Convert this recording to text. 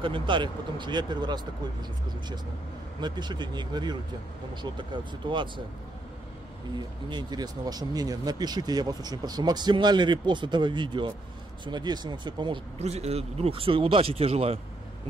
Комментариях, потому что я первый раз такое вижу, скажу честно. Напишите, не игнорируйте, потому что вот такая вот ситуация. И мне интересно ваше мнение. Напишите, я вас очень прошу. Максимальный репост этого видео. Все, надеюсь, вам все поможет. Друзья, друг, все, удачи тебе желаю.